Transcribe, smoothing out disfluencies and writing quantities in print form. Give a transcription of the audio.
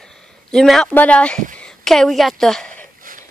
Zoom out, but okay, we got the